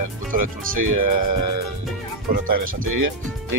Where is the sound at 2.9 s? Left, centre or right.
Right.